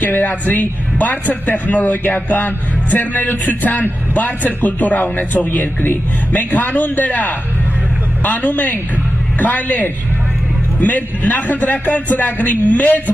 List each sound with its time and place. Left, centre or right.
0.0 s speech: left